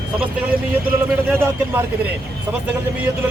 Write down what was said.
Samastha Jamiyyathul ഉലമയുടെ നേതാക്കന്മാർക്കെതിരെ, Samastha Jamiyyathul.